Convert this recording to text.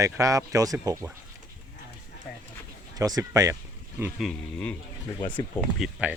ครับจอ16ว่ะ จอ18นึกว่า16ผิดไป